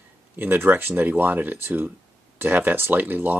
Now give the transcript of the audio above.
in the direction that he wanted it to have that slightly